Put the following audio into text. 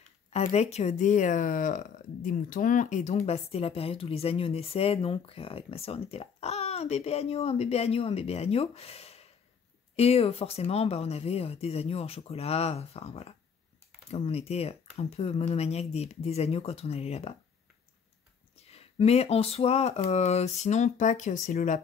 avec des moutons. Et donc, bah, c'était la période où les agneaux naissaient. Donc, avec ma soeur, on était là, ah, un bébé agneau, un bébé agneau, un bébé agneau. Et forcément, bah, on avait des agneaux en chocolat. Enfin, voilà. Comme on était un peu monomaniaque des agneaux quand on allait là-bas. Mais en soi, sinon, Pâques, c'est le lapin.